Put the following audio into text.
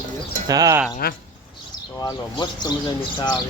હા, તો હાલો, મસ્ત મજાની ચા.